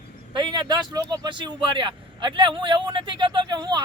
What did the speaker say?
તો એને 10 લોકો પછી ઊભા રહ્યા. એટલે હું એવું નથી કહેતો કે હું.